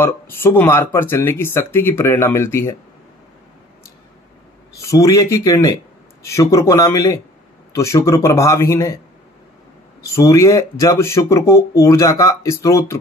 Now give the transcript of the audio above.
और शुभ मार्ग पर चलने की शक्ति की प्रेरणा मिलती है। सूर्य की किरणें शुक्र को ना मिले तो शुक्र प्रभावहीन है। सूर्य जब शुक्र को ऊर्जा का स्रोत।